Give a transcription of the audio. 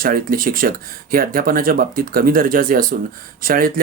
शाळेतले शिक्षक हे अध्यापनाच्या बाबतीत कमी दर्जाचे असून शाळेतल्या.